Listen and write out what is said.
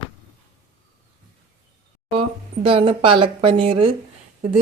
അപ്പോൾ ഇതാണ് പാലക് പനീർ. ഇത്.